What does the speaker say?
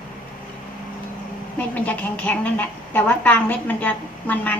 เม็ดมันจะแข็งๆนั่นแหละ แต่ว่ากลางเม็ดมันจะมันๆ